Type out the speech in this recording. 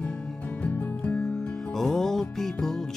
Old people.